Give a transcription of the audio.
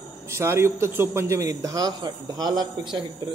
क्षारयुक्त 54 जमिनीत 10 लाखपेक्षा हेक्टर.